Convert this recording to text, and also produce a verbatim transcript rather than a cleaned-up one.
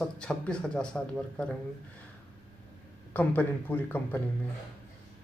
छब्बीस हज़ार शायद वर्कर हैं कंपनी में, पूरी कंपनी में।